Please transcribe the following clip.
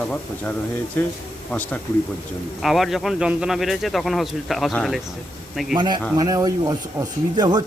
আবার প্রচার হয়েছে 5টা 20 পর্যন্ত। আবার যখন যন্ত্রণা বেড়েছে তখন হসপিটালে এসেছে নাকি? মানে ওই অসুবিধা হচ্ছে।